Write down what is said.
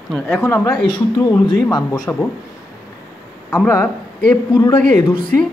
এখন আমরা এই সূত্র অনুযায়ী মান বসাবো। আমরা এ পুরোটাকে এ ধরছি।